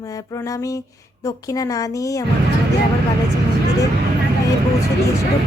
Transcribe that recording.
প্রণামী দক্ষিণা না নিয়েই আমাদের আবার বালাজি মন্দিরে পৌঁছে দিয়েছিল।